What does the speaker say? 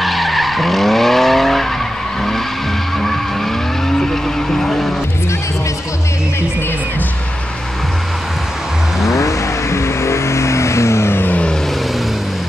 (no speech)